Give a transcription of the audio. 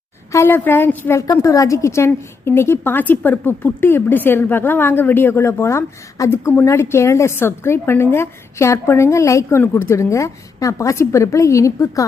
Hello friends, welcome to Raji kitchen. இன்றைக்கி பாசிப்பருப்பு புட்டு எப்படி செய்யறதுன்னு பார்க்கலாம். வாங்க வீடியோக்குள்ளே போகலாம். அதுக்கு முன்னாடி சேனலை சப்ஸ்கிரைப் பண்ணுங்கள், ஷேர் பண்ணுங்கள், லைக் ஒன்று கொடுத்துடுங்க. நான் பாசிப்பருப்பில் இனிப்பு